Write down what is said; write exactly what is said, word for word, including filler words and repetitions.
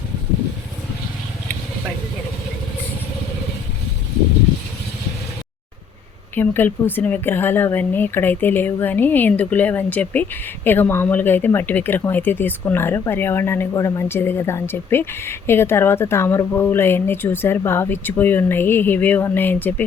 Chemical పూసిన విగ్రహాలు అవన్నీ ఇక్కడైతే లేవు, కానీ ఎందుకు లేవని చెప్పి ఇక మామూలుగా అయితే మట్టి విగ్రహం అయితే తీసుకున్నారు. పర్యావరణానికి కూడా మంచిది కదా అని చెప్పి. ఇక తర్వాత తామర పువ్వులు అవన్నీ చూసారు, బాగా విచ్చిపోయి ఉన్నాయి, ఇవే ఉన్నాయని చెప్పి.